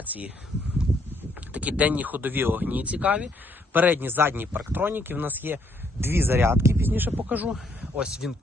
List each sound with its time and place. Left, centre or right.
1.5 s speech: right
3.7 s speech: right
7.5 s speech: centre